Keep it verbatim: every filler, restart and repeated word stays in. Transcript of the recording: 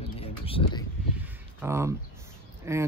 In the inner city. Um, and